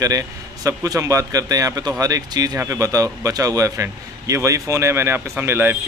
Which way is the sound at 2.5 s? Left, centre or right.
Right.